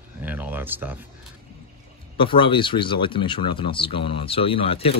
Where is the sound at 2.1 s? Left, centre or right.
Centre.